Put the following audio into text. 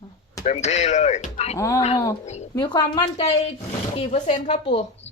เต็มที่เลย อ๋อ มีความมั่นใจกี่เปอร์เซ็นต์ครับปู่